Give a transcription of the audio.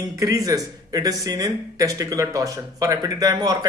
Increases, it is seen in testicular torsion. For epididymo-orchitis,